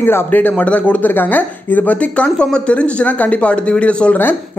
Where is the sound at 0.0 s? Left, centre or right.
Left.